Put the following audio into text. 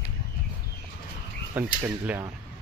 Panchkalyan.